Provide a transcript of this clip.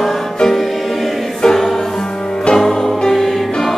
Jesus.